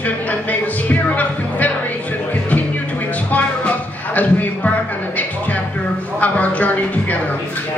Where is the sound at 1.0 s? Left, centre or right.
Left.